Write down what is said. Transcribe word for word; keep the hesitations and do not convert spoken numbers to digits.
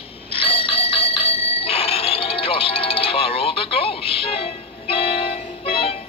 Just follow the ghost.